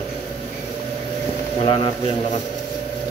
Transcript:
Wala na po yung laman.